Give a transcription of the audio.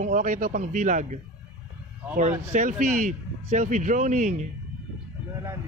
Kung okay to pang vlog. For selfie droning.